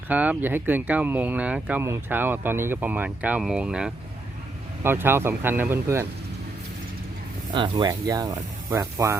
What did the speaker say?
ครับ อย่าให้เกิน9โมงนะ9โมงเช้าตอนนี้ก็ประมาณ9โมงนะ เช้าเช้าสำคัญนะเพื่อนๆแหวกหญ้าก่อนแหวกฟาง